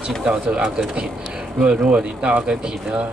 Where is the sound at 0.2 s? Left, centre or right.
Centre.